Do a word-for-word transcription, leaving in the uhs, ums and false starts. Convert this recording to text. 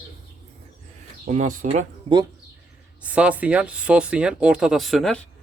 Ondan sonra bu sağ sinyal, sol sinyal, ortada söner.